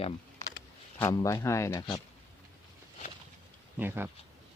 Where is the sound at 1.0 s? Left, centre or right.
Centre.